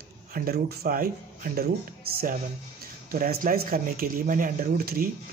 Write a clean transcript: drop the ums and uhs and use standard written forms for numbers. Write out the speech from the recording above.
under root 5 under root 7। तो rationalise करने के लिए मैंने अंडर रूट 3।